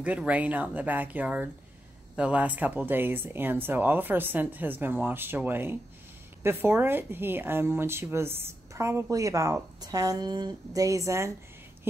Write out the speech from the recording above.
Good rain out in the backyard the last couple days, and so all of her scent has been washed away. Before it, when she was probably about 10 days in, he